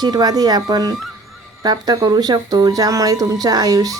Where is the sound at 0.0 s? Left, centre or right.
Right.